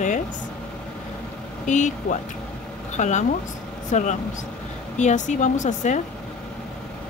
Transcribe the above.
3 y 4. Jalamos, cerramos. Y así vamos a hacer.